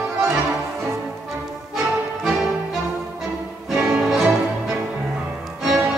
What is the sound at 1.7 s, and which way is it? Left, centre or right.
Music, centre.